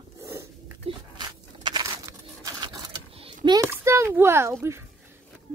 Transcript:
Mix them well.